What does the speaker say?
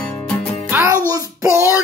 I was born.